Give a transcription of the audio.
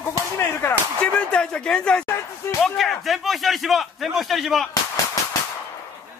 ここ2名いるから。一分隊長現在。オッケー、前方一人死亡、前方一人死亡。